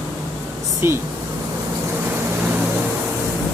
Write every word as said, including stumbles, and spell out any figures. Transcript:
C.